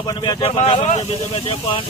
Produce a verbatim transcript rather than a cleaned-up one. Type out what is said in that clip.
બે ત્રેપન ત્રેપન બીજો બે ત્રેપન.